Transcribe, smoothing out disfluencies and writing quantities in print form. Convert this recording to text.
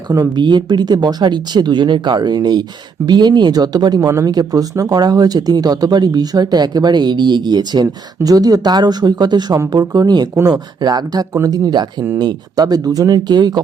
এখনও বিয়ের পিঁড়িতে বসার ইচ্ছে দুজনের কারোরই নেই। বিয়ে নিয়ে যতবারই মনামীকে প্রশ্ন করা হয়েছে তিনি ততবারই বিষয়টা একেবারে এড়িয়ে গিয়েছেন। যদিও তার ও সৈকতের সম্পর্ক নিয়ে কোনো রাগঢাক কোনোদিনই রাখেননি। তবে দুজনের কেউই।